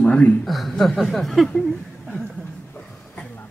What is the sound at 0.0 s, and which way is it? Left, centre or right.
Speech, centre.